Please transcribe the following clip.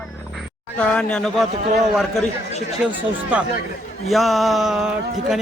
आता ज्ञानोबा तुकोबा वारकरी शिक्षण संस्था या ठिकाणी.